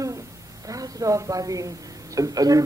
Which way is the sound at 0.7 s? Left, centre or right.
Right.